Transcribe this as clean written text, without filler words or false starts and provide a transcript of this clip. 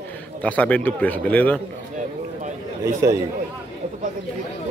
Tá sabendo do preço, beleza? É isso aí.